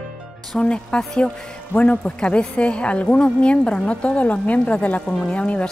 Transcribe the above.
Son espacios, bueno, pues que a veces algunos miembros, no todos los miembros de la comunidad universitaria,